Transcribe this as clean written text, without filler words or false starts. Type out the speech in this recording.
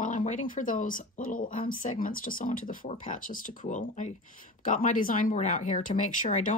While I'm waiting for those little segments to sew into the 4 patches to cool, I got my design board out here to make sure I don't